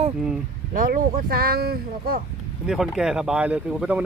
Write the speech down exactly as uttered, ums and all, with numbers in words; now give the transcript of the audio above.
อืม แล้วลูกก็สั่งแล้วก็ นี่คนแก่สบายเลยคือไม่ต้อง